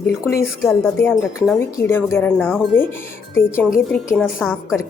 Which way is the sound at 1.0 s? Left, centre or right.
Centre.